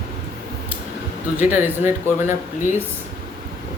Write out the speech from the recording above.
তো যেটা রেজোনেট করবে না, প্লিজ।